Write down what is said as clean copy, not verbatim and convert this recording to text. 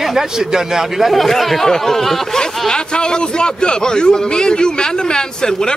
Getting that shit done now, dude. That's how it was locked up. You, me and you, man to man, said whatever.